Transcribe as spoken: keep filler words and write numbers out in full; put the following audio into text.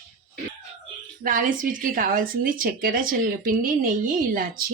రాణి స్వీట్కి కావాల్సింది చక్కెర, శనగపిండి, నెయ్యి, ఇలాచి.